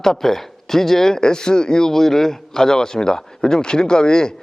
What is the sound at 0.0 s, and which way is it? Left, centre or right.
Speech, centre.